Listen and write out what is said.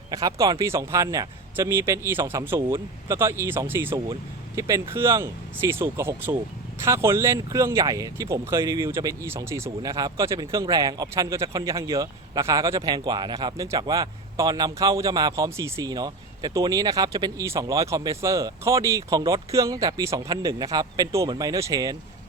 นะครับก่อนปี 2000 เนี่ยจะมีเป็น E 2 3 0แล้วก็ E 2 4 0ที่เป็นเครื่อง 4 สูบกับ 6 สูบ ถ้าคนเล่นเครื่องใหญ่ที่ผมเคยรีวิวจะเป็น E 2 4 0นะครับ ก็จะเป็นเครื่องแรงออปชันก็จะค่อนข้างเยอะ ราคาก็จะแพงกว่านะครับ เนื่องจากว่าตอนนำเข้าจะมาพร้อม CC เนาะแต่ตัวนี้นะครับจะเป็น E 200 Compressor ข้อดีของรถเครื่องตั้งแต่ปี 2001 นะครับ เป็นตัวเหมือน Minor Change.